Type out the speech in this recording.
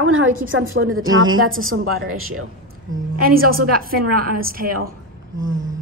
How he keeps on floating to the top, that's a swim bladder issue. And he's also got fin rot on his tail.